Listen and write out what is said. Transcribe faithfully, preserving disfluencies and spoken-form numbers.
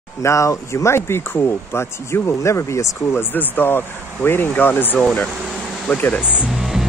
Now, you might be cool, but you will never be as cool as this dog waiting on his owner. Look at this.